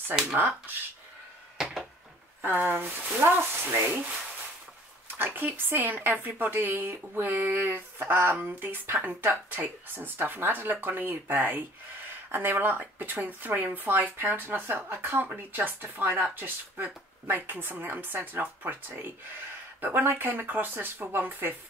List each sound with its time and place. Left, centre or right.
1.6 s a sound: centre
2.4 s speech: right
5.0 s speech: right